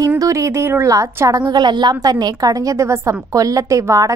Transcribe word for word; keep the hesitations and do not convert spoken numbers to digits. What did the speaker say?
ഹിന്ദു രീതിയിലുള്ള ചടങ്ങുകളെല്ലാം തന്നെ കഴിഞ്ഞ ദിവസം കൊല്ലത്തെ വാടക.